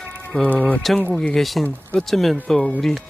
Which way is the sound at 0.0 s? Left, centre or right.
Left.